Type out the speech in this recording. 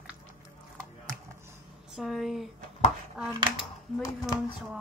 So, moving on to our